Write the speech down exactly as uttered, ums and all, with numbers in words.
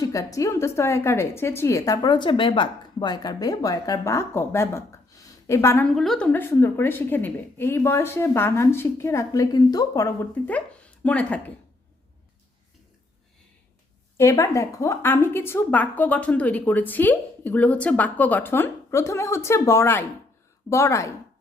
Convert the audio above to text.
শিকার চি অন্তস্থ একারে চেঁচিয়ে। তারপর হচ্ছে বেবাক, বয়কার বে, বয়কার বা ক, বেবাক। এই বানানগুলো তোমরা সুন্দর করে শিখে নেবে। এই বয়সে বানান শিখে রাখলে কিন্তু পরবর্তীতে মনে থাকে। এবার দেখো, আমি কিছু বাক্য গঠন তৈরি করেছি। এগুলো হচ্ছে বাক্য গঠন। প্রথমে হচ্ছে বড়াই। বড়াই।